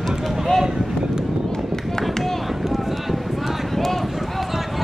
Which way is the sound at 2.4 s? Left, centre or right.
Centre.